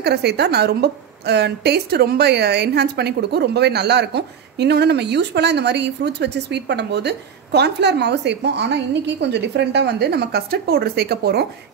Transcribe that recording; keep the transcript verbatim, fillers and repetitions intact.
சர்க்கரை சேர்த்தா நான் ரொம்ப டேஸ்ட் ரொம்ப என்ஹான்ஸ் பண்ணி கொடுக்கும், ரொம்பவே நல்லாயிருக்கும். இன்னொன்று, நம்ம யூஸ்வலாக இந்த மாதிரி ஃப்ரூட்ஸ் வச்சு ஸ்வீட் பண்ணும்போது கார்ன்ஃப்ளவர் மாவு சேர்ப்போம். ஆனால் இன்றைக்கி கொஞ்சம் டிஃப்ரெண்ட்டாக வந்து நம்ம கஸ்டர்ட் பவுடர் சேர்க்க போகிறோம்.